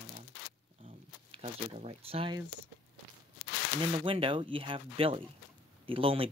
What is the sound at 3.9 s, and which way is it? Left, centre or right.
Speech, right.